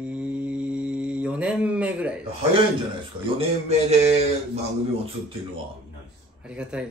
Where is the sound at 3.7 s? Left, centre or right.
Right.